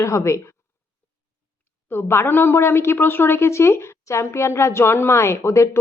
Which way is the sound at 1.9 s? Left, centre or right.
Left.